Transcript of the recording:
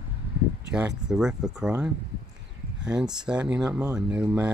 Jack the Ripper crime, and certainly not mine. No